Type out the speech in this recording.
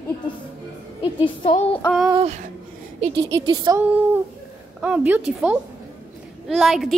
It is so beautiful, like.